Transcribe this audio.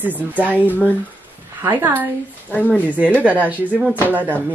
This is Diamond. Hi guys. Diamond is here. Look at her. She's even taller than me.